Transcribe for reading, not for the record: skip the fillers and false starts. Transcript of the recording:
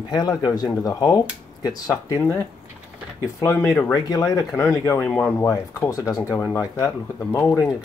Impeller goes into the hole, gets sucked in there. Your flowmeter regulator can only go in one way. Of course it doesn't go in like that. Look at the molding, it